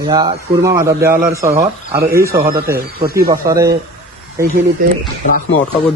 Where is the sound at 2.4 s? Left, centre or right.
Right.